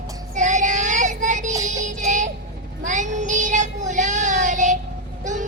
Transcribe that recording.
सरस्वतीचे मंदिर फुलले.